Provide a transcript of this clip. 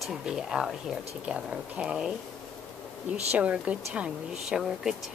To be out here together, okay? You show her a good time. Will you show her a good time?